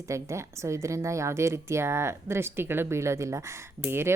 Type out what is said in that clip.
ತೆಗೆದೆ. So ಇದರಿಂದ ಯಾವುದೇ ರೀತಿಯ ದೃಷ್ಟಿಗಳು ಬೀಳೋದಿಲ್ಲ. ಬೇರೆ.